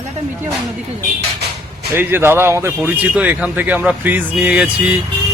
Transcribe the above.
মিটিয়ে অন্যদিকে যাবো। এই যে দাদা আমাদের পরিচিত, এখান থেকে আমরা ফ্রিজ নিয়ে গেছি।